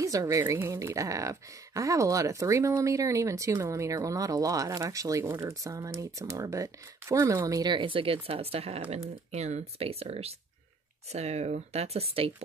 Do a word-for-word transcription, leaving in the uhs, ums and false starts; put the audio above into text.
These are very handy to have. I have a lot of three millimeter and even two millimeter. Well, not a lot. I've actually ordered some. I need some more, but four millimeter is a good size to have in, in spacers. So that's a staple.